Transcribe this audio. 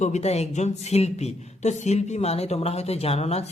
কবিতা একজন শিল্পী। তো শিল্পী মানে তোমরা হয়তো জানো না।